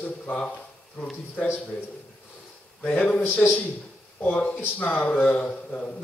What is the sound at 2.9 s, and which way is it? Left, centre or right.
Speech, left.